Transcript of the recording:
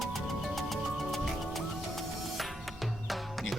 นี่